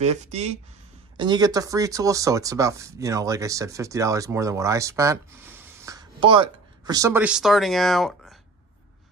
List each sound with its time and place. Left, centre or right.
0.0 s speech: right; by 8.4 s centre